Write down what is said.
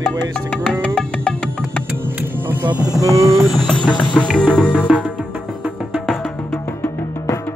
Ways to groove, pump up the mood.